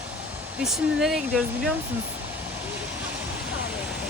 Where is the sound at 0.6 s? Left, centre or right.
Centre.